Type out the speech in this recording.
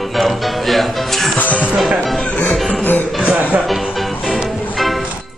No. Yeah.